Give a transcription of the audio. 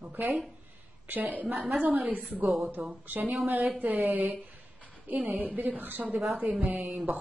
אוקיי? מה זה אומר לסגור אותו? כשאני אומרת, הנה, בדיוק עכשיו דיברתי עם בחור.